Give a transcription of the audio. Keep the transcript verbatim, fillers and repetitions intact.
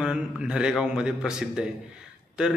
म्हणून नरेगावमध्ये प्रसिद्ध आहे. तर.